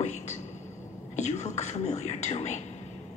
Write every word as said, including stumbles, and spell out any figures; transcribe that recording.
Wait. You look familiar to me.